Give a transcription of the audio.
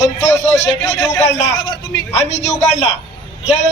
संतोष शेट्टी जीव काढला, आम्ही जीव काढला. ज्या.